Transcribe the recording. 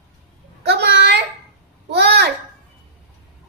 कमळ वर.